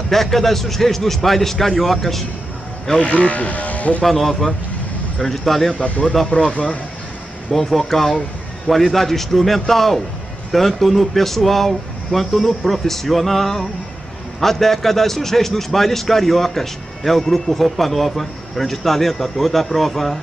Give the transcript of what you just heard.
Décadas, os reis dos bailes cariocas é o grupo Roupa Nova, grande talento a toda a prova, bom vocal, qualidade instrumental, tanto no pessoal quanto no profissional. Há décadas, os reis dos bailes cariocas é o grupo Roupa Nova, grande talento a toda a prova.